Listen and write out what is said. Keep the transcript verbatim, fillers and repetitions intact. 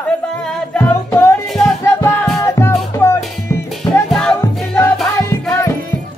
ଯାଉ ପଡ଼ିଲ ସେ ବା ଯାଉ ପଡ଼ି, ଯାଉଥିଲ ଭାଇ ଖାଇ।